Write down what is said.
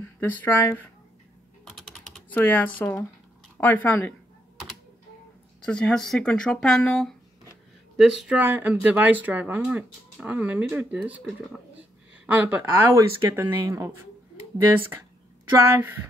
Disk drive. So yeah, so oh, I found it. So it has to say control panel, disk drive, and device drive. I don't know, maybe they're disk or drives. I don't know, but I always get the name of disk drive.